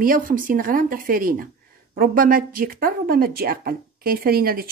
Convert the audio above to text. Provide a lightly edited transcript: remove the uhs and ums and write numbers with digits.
150 غرام تاع فرينه، ربما تجي أكثر ربما تجي أقل، كاين فرينه اللي.